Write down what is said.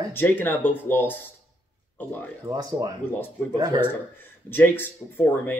Jake and I both lost Elia. We lost Elia. We both lost her. Jake's four remaining.